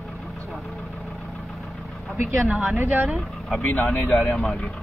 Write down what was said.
अच्छा, अभी क्या नहाने जा रहे हैं? अभी नहाने जा रहे हैं हम आगे।